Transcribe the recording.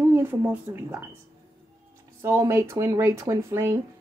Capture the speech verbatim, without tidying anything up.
Union for most of you guys. Soulmate, twin ray, twin flame.